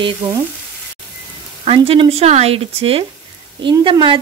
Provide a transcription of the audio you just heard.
வேகும். 5 நிமிஷம் ஆயிடுச்சு. இந்த மாதிரி.